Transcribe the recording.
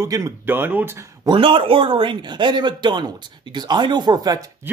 Again, McDonald's? We're not ordering any McDonald's because I know for a fact you.